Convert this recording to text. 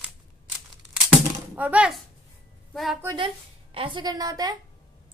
और बस आपको इधर ऐसे करना होता है।